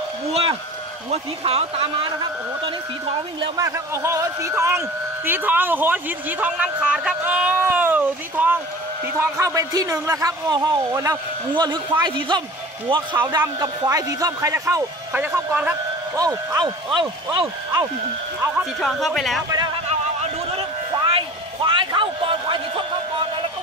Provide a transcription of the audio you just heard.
วัวสีขาวตามมานะครับโอ้โหตอนนี้สีทองวิ่งเร็วมากครับโอ้โหสีทอง สีทองโอ้โหสีทองนำขาดครับโอ้ สีทองสีทองเข้าเป็นที่หนึ่งแล้วครับโอ้โหแล้ววัวหรือควายสีส้มวัวขาวดำกับควายสีส้มใครจะเข้าก่อนครับโอ้เอา เอาครับ สีทองเข้าไปแล้ว ครับเอาดูควายเข้าก่อนควายสีส้มเข้าก่อนแล้วก็